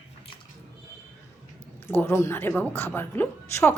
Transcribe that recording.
গরম না রে বাবু খাবারগুলো।